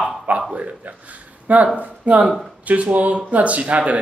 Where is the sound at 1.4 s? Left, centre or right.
Right.